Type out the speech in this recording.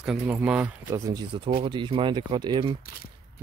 Das Ganze nochmal, das sind diese Tore, die ich meinte gerade eben.